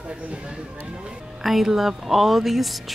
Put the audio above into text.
I love all these